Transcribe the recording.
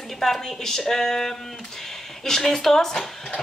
Irgi pernai išleistos.